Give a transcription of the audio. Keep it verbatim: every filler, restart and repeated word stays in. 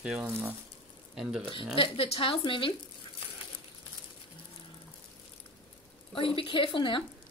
Feeling the end of it, you know? The, the tail's moving. Oh, you be careful now.